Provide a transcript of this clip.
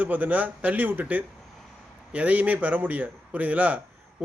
பார்த்தீங்கன்னா தள்ளி விட்டுட்டு எதையுமே பெற முடியாது. புரியுதுங்களா?